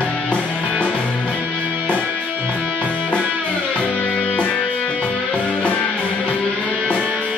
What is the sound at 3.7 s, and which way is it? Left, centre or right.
Music, left.